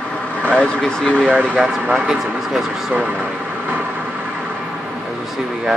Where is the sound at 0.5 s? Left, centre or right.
Centre.